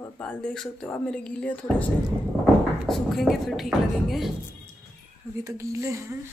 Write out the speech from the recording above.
और बाल देख सकते हो आप मेरे गीले हैं, थोड़े से सूखेंगे फिर ठीक लगेंगे, अभी तो गीले हैं।